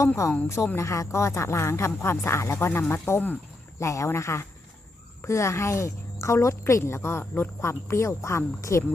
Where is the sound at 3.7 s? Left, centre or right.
Left.